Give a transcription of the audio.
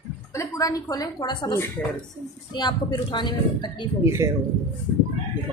भले पूरा नहीं खोले, थोड़ा सा बस। खैर। नहीं, आपको फिर उठाने में तकलीफ होगी। खैर हो।